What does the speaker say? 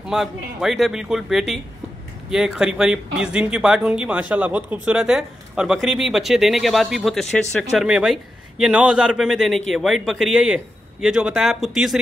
माँ वाइट है बिल्कुल बेटी। ये करीब करीब 20 दिन की पार्ट होंगी, माशाल्लाह बहुत खूबसूरत है। और बकरी भी बच्चे देने के बाद भी बहुत अच्छे स्ट्रक्चर में है भाई। ये 9,000 रुपये में देने की है। वाइट बकरी है ये। ये जो बताया आपको 30।